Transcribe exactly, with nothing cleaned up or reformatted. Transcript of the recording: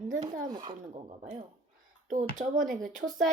만든 다음에 꽂는 건가 봐요. 또 저번에 그 초사이.